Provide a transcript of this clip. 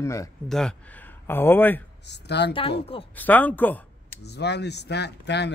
Da. A ovaj? Stanko. Stanko. Stanko. Zvani Tane.